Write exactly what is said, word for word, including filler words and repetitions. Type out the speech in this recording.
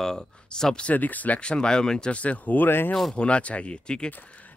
सबसे अधिक सिलेक्शन बायोवेंचर से हो रहे हैं और होना चाहिए, ठीक है।